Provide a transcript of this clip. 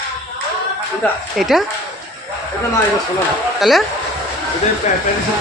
এটা? এটা না, এটা সোনা। তাহলে? এটা।